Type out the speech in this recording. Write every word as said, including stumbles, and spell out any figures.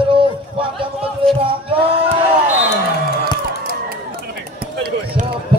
Wanda kembali Rangga.